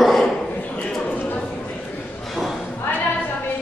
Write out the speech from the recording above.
Hala.